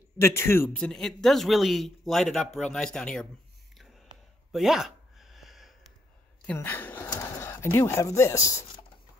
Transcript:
The tubes, and it does really light it up real nice down here. But yeah. And I do have this.